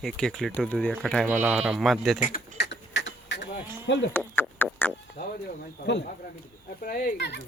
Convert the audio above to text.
एक एक लिटर दूध एका टायमाला आरामात देते.